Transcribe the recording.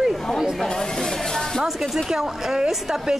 Nossa, quer dizer que é esse tapete.